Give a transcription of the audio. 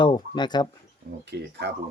ยวนะครับ โอเคครับผม